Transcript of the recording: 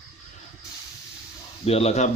เดือดแล้วครับ